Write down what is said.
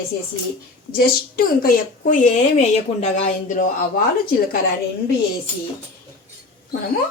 వేసేసి జస్ట్ ఇంకా ఎక్కువ ఏం వేయకుండా ఇందులో ఆవాలు జీలకర్ర రెండు వేసి మనము.